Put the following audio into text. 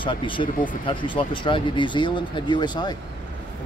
So it'd be suitable for countries like Australia, New Zealand and USA.